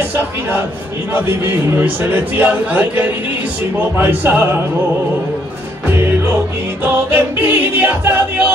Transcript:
Final y más divino y celestial, ay queridísimo paisano, te lo quito de envidia hasta Dios.